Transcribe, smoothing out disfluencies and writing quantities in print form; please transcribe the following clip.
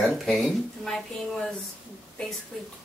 And pain? My pain was basically